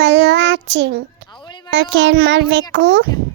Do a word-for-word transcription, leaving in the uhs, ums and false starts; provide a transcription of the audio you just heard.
Watching. ಏನು ಮಾಡಬೇಕು?